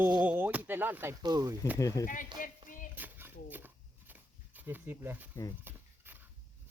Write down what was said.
อีไตร่อนไตเปื่อย 70 เลย